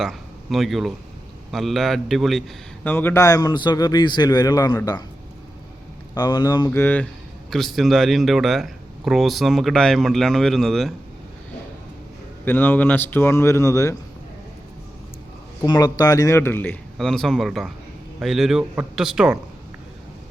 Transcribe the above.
നോക്കിയോളൂ, നല്ല അടിപൊളി. നമുക്ക് ഡയമണ്ട്സൊക്കെ റീസെയിൽ വിലയുള്ളതാണ് കേട്ടോ. അതുപോലെ നമുക്ക് ക്രിസ്ത്യൻ താലി ഉണ്ട് ഇവിടെ. ക്രോസ് നമുക്ക് ഡയമണ്ടിലാണ് വരുന്നത്. പിന്നെ നമുക്ക് നെക്സ്റ്റ് വൺ വരുന്നത് കുമ്പളത്താലി എന്ന് കേട്ടിട്ടില്ലേ, അതാണ് സംഭവം കേട്ടോ. അതിലൊരു ഒറ്റ സ്റ്റോൺ.